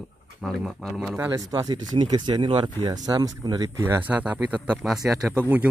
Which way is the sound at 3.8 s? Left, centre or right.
Right.